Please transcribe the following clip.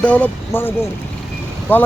Develop మనకు వాళ్ళ.